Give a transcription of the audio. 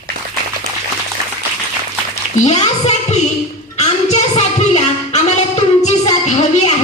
यासाठी आमच्या साथीला आम्हाला तुमची साथ हवी आहे.